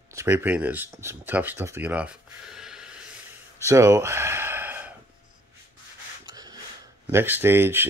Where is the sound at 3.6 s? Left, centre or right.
Centre.